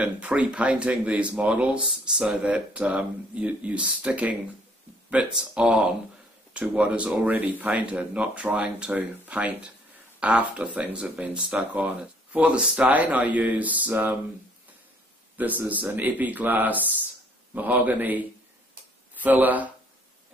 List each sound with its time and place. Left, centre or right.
0.0 s speech: right
2.4 s speech: right
5.1 s speech: centre; by 14.1 s right
15.3 s a man's voice: right